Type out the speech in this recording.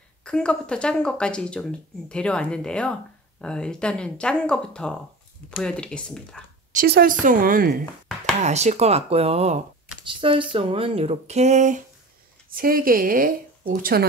큰 것부터 작은 것까지 좀 데려왔는데요. 일단은 작은 것부터 보여드리겠습니다. 치설송은 다 아실 것 같고요. 치설송은 이렇게 3개에 5,000원.